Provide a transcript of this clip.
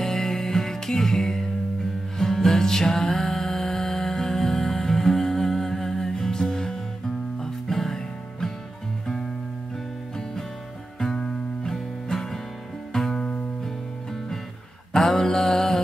Make you hear the chimes of nine. I will love.